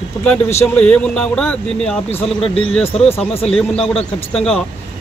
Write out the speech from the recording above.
ఇట్లాంటి విషయంలో ఏమున్నా కూడా దీన్ని ఆఫీసర్లు కూడా డీల్ చేస్తారు. సమస్యలు ఏమున్నా కూడా ఖచ్చితంగా.